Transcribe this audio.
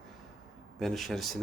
Ben içerisine.